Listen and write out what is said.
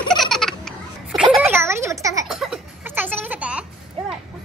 机の上があまりにも汚い。ましちゃん一緒に見せて。やばい。